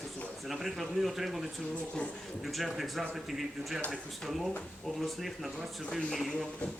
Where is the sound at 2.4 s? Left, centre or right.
Centre.